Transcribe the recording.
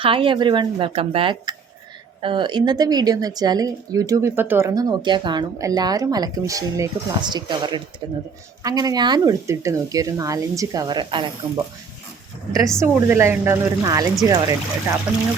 Hi everyone, welcome back. ഇന്നത്തെ video എന്ന് വെച്ചാൽ യൂട്യൂബ് ഇപ്പോൾ തുറന്ന് നോക്കിയാൽ കാണും എല്ലാവരും അലക്ക് മെഷീനിലേക്ക് പ്ലാസ്റ്റിക് കവർ എടുത്തിടുന്നത്. അങ്ങനെ ഞാനും എടുത്തിട്ട് നോക്കി ഒരു 4-5 കവർ അലക്കുമ്പോൾ ഡ്രസ്സ് കൂടുതലായി ഉണ്ടാകുന്ന ഒരു 4-5 കവർ എടുത്തു കേട്ടോ. അപ്പം നിങ്ങൾ